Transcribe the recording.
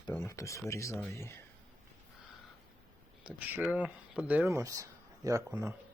Певно, хтось вирізав її. Так що подивимось, як воно.